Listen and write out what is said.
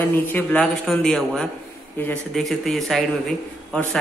नीचे black stone दिया हुआ है, ये जैसे देख सकते हैं ये साइड में भी, और।